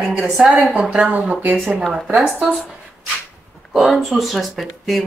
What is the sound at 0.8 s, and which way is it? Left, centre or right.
Speech, centre.